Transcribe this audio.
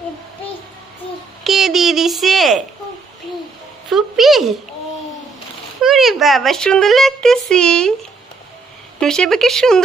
কে দিয়ে দিছে? ফুপি। ওরে বাবা, সুন্দর লাগতেছে। নুসাইবাকে সুন্দর।